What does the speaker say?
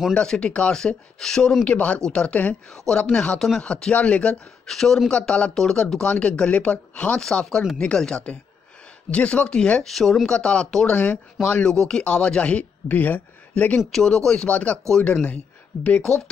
Honda city car से showroom के बाहर उतरते हैं और अपने हाथों में हथियार लेकर शोरूम का ताला तोड़कर दुकान के गले पर हाथ साफ कर निकल जाते हैं। जिस वक्त यह शोरूम का ताला तोड़ रहे हैं वहां लोगों की आवाजाही भी है, लेकिन चोरों को इस बात का कोई डर नहीं। बेखौफ।